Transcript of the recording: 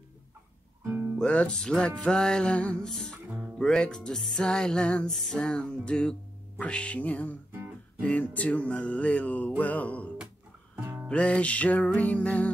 Words like violence breaks the silence and do crashing in into my little world. Pleasure remains.